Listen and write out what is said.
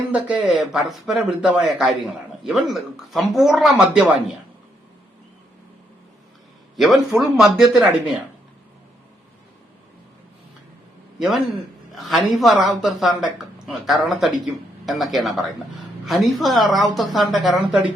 പറയുന്നതൊക്കെ പരസ്പര വിരുദ്ധമായ കാര്യങ്ങളാണ്. ഇവൻ സമ്പൂർണ്ണ മദ്യപാനിയാണ്. ഇവൻ ഫുൾ മദ്യത്തിന് അടിമയാണ്. ഇവൻ ഹനീഫ റാവുത്തർ സാറിന്റെ കരണത്തടിക്കും എന്നൊക്കെയാണ് പറയുന്നത്. ഹനീഫ റാവുത്തർ സാറിന്റെ കരണത്തടിക്കും.